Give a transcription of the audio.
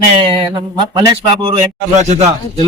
ನಮ್ಮ ಮಲ್ಲೇಶ್ ಬಾಬು ಅವರು. ರಾಜ್ಯದ.